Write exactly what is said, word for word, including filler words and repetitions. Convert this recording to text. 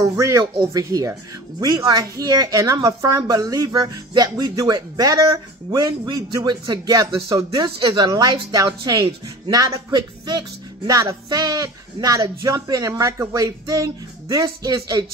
Real over here. We are here, and I'm a firm believer that we do it better when we do it together. So this is a lifestyle change, not a quick fix, not a fad, not a jump in and microwave thing. This is a